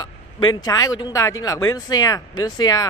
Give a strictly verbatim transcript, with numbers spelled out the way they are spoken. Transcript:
Bên trái của chúng ta chính là bến xe, bến xe.